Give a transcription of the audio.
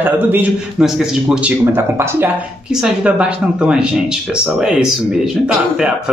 Do vídeo. Não esqueça de curtir, comentar, compartilhar, que isso ajuda bastante a gente, pessoal. É isso mesmo. Então até a